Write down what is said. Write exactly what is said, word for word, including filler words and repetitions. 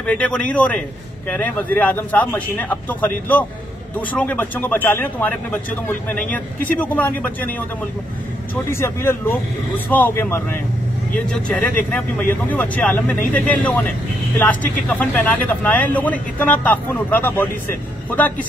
बेटे को नहीं रो रहे, कह रहे हैं वजीर आजम साहब मशीनें अब तो खरीद लो, दूसरों के बच्चों को बचा लेना, तुम्हारे अपने बच्चे तो मुल्क में नहीं है, किसी भी हुक्मरान के बच्चे नहीं होते मुल्क में। छोटी सी अपील है, लोग रुसवा होके मर रहे हैं। ये जो चेहरे देख रहे हैं अपनी मैयतों के, वो अच्छे आलम में नहीं देखे इन लोगों ने। प्लास्टिक के कफन पहना के दफनाए इन लोगों ने, इतना ताफुन उठ रहा था बॉडी से। खुदा किसी।